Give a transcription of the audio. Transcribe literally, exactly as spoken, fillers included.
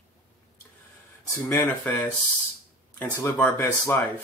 to manifest, and to live our best life.